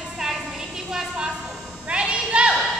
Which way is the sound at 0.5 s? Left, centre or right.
Centre.